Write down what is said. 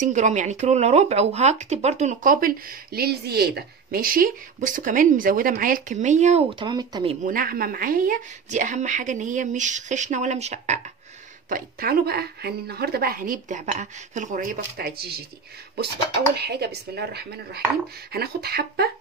جرام، يعني كيلو الا ربع، وهكتب برضو نقابل للزياده. ماشي. بصوا كمان مزوده معايا الكمية وتمام التمام وناعمه معايا، دي اهم حاجة ان هي مش خشنه ولا مشققه. طيب تعالوا بقى النهارده بقى هنبدع بقى في الغريبة بتاعت جيجي دي. بصوا بقى، أول حاجة بسم الله الرحمن الرحيم، هناخد حبه.